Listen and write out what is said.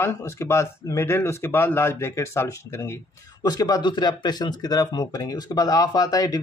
उसके बाद मिडिल, उसके बाद large bracket solution करेंगे। उसके बाद दूसरे ऑपरेशन की तरफ मूव करेंगे। उसके बाद ऑफ आता है।